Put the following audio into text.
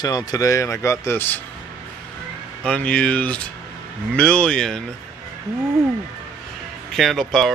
Today, and I got this unused million Candlepower.